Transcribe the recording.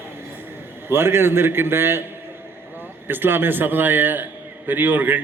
வருகை தந்திருக்கின்ற இஸ்லாமிய சமுதாய பெரியோர்கள்.